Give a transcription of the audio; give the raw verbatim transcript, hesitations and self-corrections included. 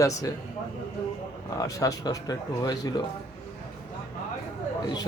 আছে, আর শ্বাসকষ্ট একটু হয়েছিল। এই।